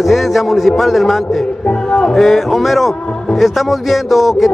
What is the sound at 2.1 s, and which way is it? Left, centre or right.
A man's voice, centre.